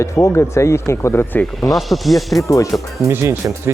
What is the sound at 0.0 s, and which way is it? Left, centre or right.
Speech, left.